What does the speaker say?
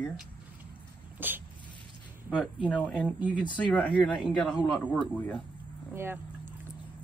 But, you know, and you can see right here, and I ain't got a whole lot to work with. Yeah.